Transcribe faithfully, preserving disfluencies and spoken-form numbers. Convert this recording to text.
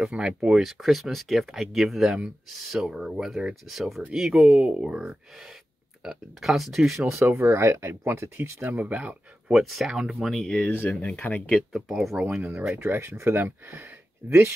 Of my boys' Christmas gift, I give them silver, whether it's a silver eagle or uh, constitutional silver. I, I want to teach them about what sound money is and, and kind of get the ball rolling in the right direction for them. This